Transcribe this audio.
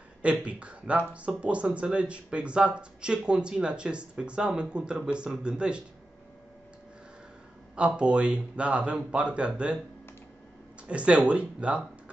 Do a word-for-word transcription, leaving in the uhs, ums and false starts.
EPIC, da? Să poți să înțelegi exact ce conține acest examen, cum trebuie să-l gândești. Apoi, da, avem partea de eseuri, da?